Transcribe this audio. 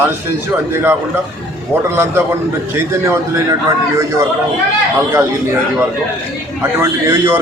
Constituency. అంతేకాకుండా ఓటర్లంతా కూడా చైతన్యవంతులైనటువంటి నియోజకవర్గం మల్కాజ్గిరి నియోజకవర్గం. అటువంటి నియోజకవర్గం.